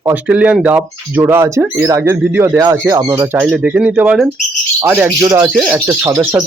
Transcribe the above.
Australian ডাব জোড়া আছে, এর আগের ভিডিও দেওয়া আছে, আপনারা চাইলে দেখে নিতে পারেন। আর এক জোড়া আছে, একটা সাদার সাথে।